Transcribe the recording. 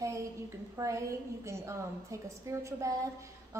You can pray, you can take a spiritual bath.